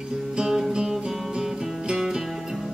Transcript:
(no speech)